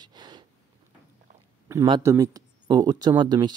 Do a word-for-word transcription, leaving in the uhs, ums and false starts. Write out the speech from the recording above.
মাধ্যমিক ও উচ্চ মাধ্যমিক।